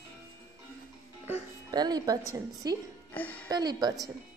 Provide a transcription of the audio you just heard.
Belly button, see? Belly button.